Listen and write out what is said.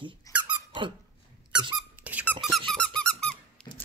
This one is squeaky.